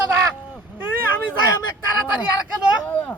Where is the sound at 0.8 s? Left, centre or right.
Right.